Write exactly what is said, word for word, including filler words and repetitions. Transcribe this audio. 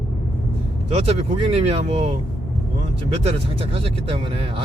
저 어차피 고객님이야 뭐 어, 지금 몇 대를 장착하셨기 때문에.